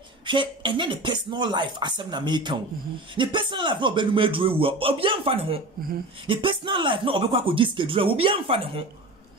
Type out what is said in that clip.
Hwɛ, ɛnyɛ ne personal life asɛm na meka o. Ne personal life na ɔbɛnum aduro ewu a, obiara mfa ne ho. Ne personal life na ɔbɛkɔ akɔgye sikaduro a, obiara mfa ne ho.